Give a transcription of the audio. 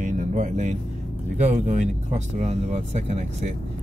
And right lane. As we go going across the roundabout, second exit.